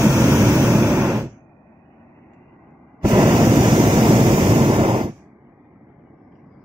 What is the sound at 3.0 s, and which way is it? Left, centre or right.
Waves, right.